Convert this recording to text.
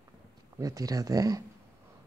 Voy a tirar de